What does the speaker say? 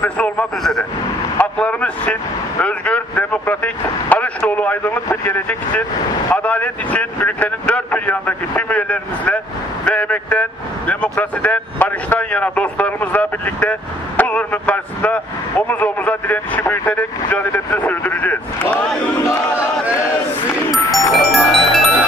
Olmak üzere haklarımız için özgür, demokratik, barış dolu aydınlık bir gelecek için, adalet için ülkenin dört bir yanındaki tüm üyelerimizle ve emekten, demokrasiden, barıştan yana dostlarımızla birlikte bu zulmün karşısında omuz omuza direnişi büyüterek mücadelemizi sürdüreceğiz.